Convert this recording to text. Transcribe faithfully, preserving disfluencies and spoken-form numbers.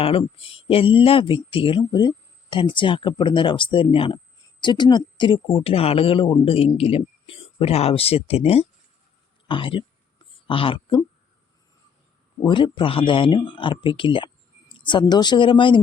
ആളും എല്ലാ വ്യക്തികളും ഒരു തനിച്ചാക്കപ്പെടുന്നൊരവസ്ഥ തന്നെയാണ്. ചുറ്റിനൊത്തിരി കൂട്ടർ ആളുകളുണ്ട് എങ്കിലും ഒരാവശ്യത്തിന് ആരും ആർക്കും ഒരു പ്രാധാന്യം അർപ്പിക്കില്ല. സന്തോഷകരമായ.